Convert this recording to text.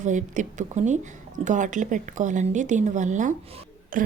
వైపు తిప్పుకుని ఘాట్లు పెట్టుకోవాలండి. దీనివల్ల.